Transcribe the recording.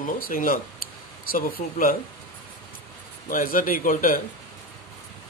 சரிங்களா? ஸோ அப்போ ப்ரூஃபில் நான் z equal to